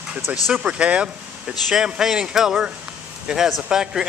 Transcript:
It's a SuperCab. It's champagne in color. It has a factory